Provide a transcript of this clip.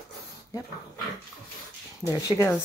Yep. There she goes.